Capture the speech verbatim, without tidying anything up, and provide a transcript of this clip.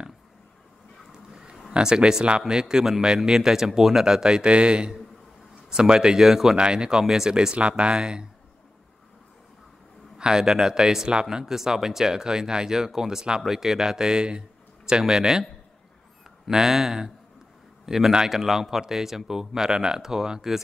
អាសេចក្តីស្លាប់នេះគឺមិនមែនមានតែចំពោះអ្នកដទៃទេ សូម្បីតែយើងខ្លួនឯងនេះក៏មានសេចក្តីស្លាប់ដែរ ហើយដែលដទៃស្លាប់ហ្នឹងគឺសបញ្ជាក់ឃើញថាយើងគង់តែស្លាប់ដូចគេដែរទេ ចឹងមែនទេណា? វាមិនអាចកន្លងផុតទេចំពោះមរណធម៌គឺ។